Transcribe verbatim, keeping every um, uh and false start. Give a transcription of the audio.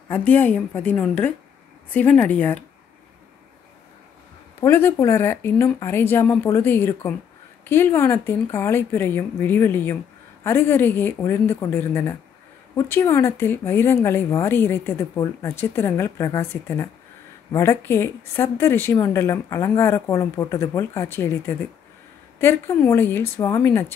அத்தியாயம் பதினொன்று. சிவனடியார். பொழுது புலர இன்னும் அரை ஜாமம் பொழுது இருக்கும். கீழ்வானத்தின் காலை பிறையும் விடிவெளியும் அருகருகே ஒளிர்ந்து கொண்டிருந்தன. உச்சிவானத்தில் வைரங்களை வாரி இறைத்தது போல் நட்சத்திரங்கள் பிரகாசித்தன. வடக்கே சப்த ரிஷிமண்டலம் அலங்கார கோலம் போட்டது போல் காட்சியளித்தது. தெற்கு மூலையில் சுவாமி நட்ச